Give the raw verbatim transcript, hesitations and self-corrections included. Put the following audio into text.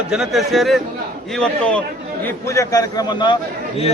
ಜನತೆ ಸೇರಿ ಇವತ್ತು ಈ ಪೂಜೆ ಕಾರ್ಯಕ್ರಮನ ಈ.